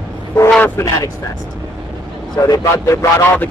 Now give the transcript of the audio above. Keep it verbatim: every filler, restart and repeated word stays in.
for Fanatics Fest. So they brought they brought all the